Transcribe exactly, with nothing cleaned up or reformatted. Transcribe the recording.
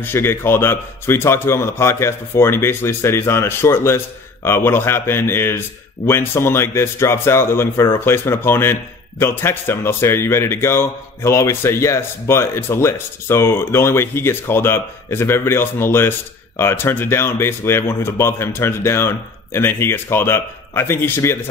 Should get called up. So we talked to him on the podcast before, and he basically said he's on a short list. Uh, what'll happen is when someone like this drops out, they're looking for a replacement opponent. They'll text him. They'll say, are you ready to go? He'll always say yes, but it's a list. So the only way he gets called up is if everybody else on the list uh, turns it down. Basically, everyone who's above him turns it down, and then he gets called up. I think he should be at the